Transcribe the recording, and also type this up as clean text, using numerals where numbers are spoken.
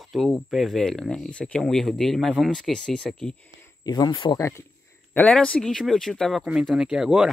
Cortou o pé velho, né? Isso aqui é um erro dele, mas vamos esquecer isso aqui e vamos focar aqui. Galera, é o seguinte, meu tio tava comentando aqui agora.